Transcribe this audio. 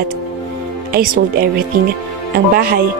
I sold everything. Ang bahay,